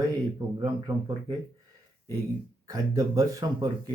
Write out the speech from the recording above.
এই প্রোগ্রাম সম্পর্কে, এই খাদ্যাভ্যাস সম্পর্কে।